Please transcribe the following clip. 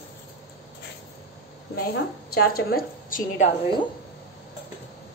मैं यहाँ 4 चम्मच चीनी डाल रही हूँ।